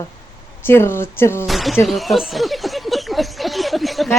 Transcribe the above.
चिर चिर चिर तसं. काय.